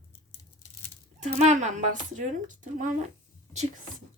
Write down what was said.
Tamamen bastırıyorum ki tamamen çıksın.